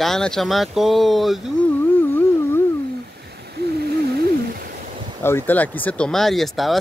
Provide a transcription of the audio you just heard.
Chamacos. Ahorita la quise tomar y estaba